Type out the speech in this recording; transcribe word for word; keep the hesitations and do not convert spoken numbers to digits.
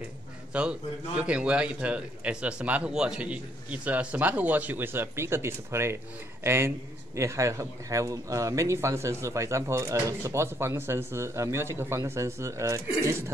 So you can wear it uh, as a smartwatch. It's a smartwatch with a big display, and it have, have uh, many functions. For example, uh, sports functions, uh, music functions, uh, instant.